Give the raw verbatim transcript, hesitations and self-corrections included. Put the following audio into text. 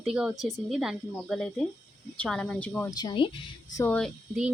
పూర్తిగా వచ్చేసింది. దానికి మొగ్గలు అయితే చాలా మంచిగా వచ్చాయి. సో దీని.